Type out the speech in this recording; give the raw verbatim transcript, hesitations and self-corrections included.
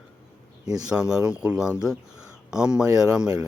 İnsanların kullandığı ama yara merhemi.